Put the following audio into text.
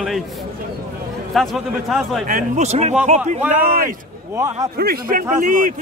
Belief. That's what the Mu'tazilites And Muslim copied lies. What happened Christian belief.